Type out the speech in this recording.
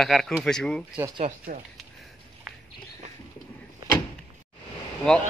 Kargo bosku. Jos jos jos. Mau.